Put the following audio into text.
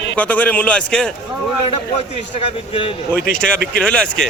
কত করে মূল্য আজকে? 35 টাকা বিক্রি হইলো। 35 টাকা বিক্রি হলো আজকে।